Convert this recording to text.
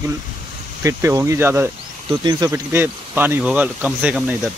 Feet पे होंगी ज़्यादा, 200-300 फीट पे पानी होगा कम से कम नहीं इधर।